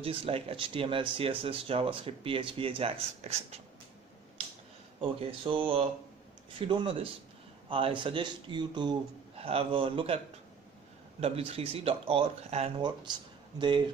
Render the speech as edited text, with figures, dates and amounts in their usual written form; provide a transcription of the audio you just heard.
Like HTML, CSS, JavaScript, PHP, Ajax, etc. Okay, so if you don't know this, I suggest you to have a look at w3c.org and what's they